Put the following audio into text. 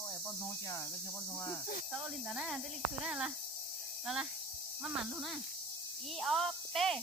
Poj ntxoog cas, koj tsis poj ntxoog a. Txhob ua li ntawd na, thiaj li khwv na los. Los los, maj mam lug na. Ib ob peb.